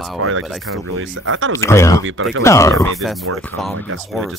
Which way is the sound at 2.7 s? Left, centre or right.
Centre.